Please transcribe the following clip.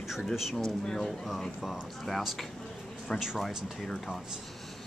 Traditional meal of Basque French fries and tater tots.